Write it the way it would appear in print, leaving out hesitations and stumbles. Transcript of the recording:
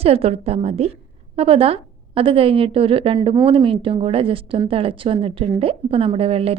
ചേർത്ത് കൊടുത്താൽ മതി. അപ്പോൾ അത് കഴിഞ്ഞിട്ട് ഒരു 2-3 മിനിറ്റും കൂടെ ജസ്റ്റ് ഒന്ന് തിളച്ച് വന്നിട്ടുണ്ട്. അപ്പോൾ നമ്മുടെ വെള്ളരി